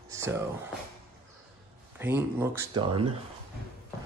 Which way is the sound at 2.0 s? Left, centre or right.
Centre.